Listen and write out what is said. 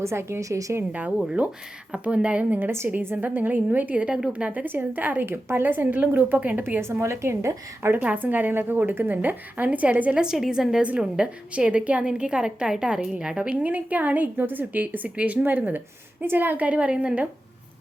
ആക്കിയതിന് ശേഷമേ ഉണ്ടാവുള്ളൂ. അപ്പോൾ എന്തായാലും നിങ്ങളുടെ സ്റ്റഡി സെൻറ്റർ നിങ്ങളെ ഇൻവൈറ്റ് ചെയ്തിട്ട് ആ ഗ്രൂപ്പിനകത്തൊക്കെ ചേർന്നിട്ട് അറിയിക്കും. പല സെൻറ്ററിലും ഗ്രൂപ്പൊക്കെ ഉണ്ട്, PSMOലൊക്കെ ഉണ്ട്, അവിടെ ക്ലാസ്സും കാര്യങ്ങളൊക്കെ കൊടുക്കുന്നുണ്ട്. അങ്ങനെ ചില ചില സ്റ്റഡി സെൻറ്റേഴ്സിലുണ്ട്. പക്ഷേ ഏതൊക്കെയാണെന്ന് എനിക്ക് കറക്റ്റായിട്ട് അറിയില്ല കേട്ടോ. അപ്പോൾ ഇങ്ങനെയൊക്കെയാണ് ഇഗ്നോത്തെ സിറ്റുവേഷൻ വരുന്നത്. ഇനി ചില ആൾക്കാർ പറയുന്നുണ്ട്,